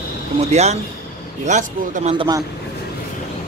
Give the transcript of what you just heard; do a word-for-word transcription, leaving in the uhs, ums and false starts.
Kemudian dilas full teman-teman.